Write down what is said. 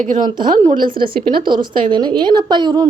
ಆಗಿರುವಂತಹ ನೂಡಲ್ಸ್ ರೆಸಿಪಿನ ತೋರಿಸ್ತಾ ಇದ್ದೇನೆ. ಏನಪ್ಪ ಇವರು?